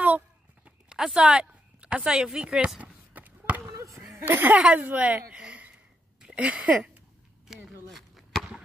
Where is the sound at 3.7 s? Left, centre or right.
Right.